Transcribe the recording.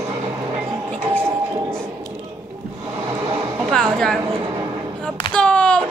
In 50 seconds. On power driver. No.